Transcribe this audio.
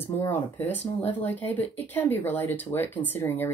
More on a personal level, okay, but it can be related to work considering everything.